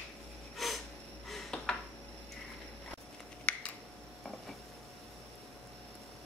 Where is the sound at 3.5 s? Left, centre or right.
Centre.